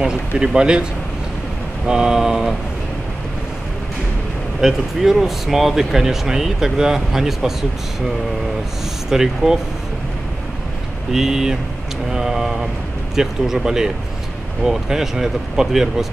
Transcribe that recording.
Может переболеть этот вирус, молодых, конечно, и тогда они спасут стариков и тех, кто уже болеет. Вот, конечно, это подверглось.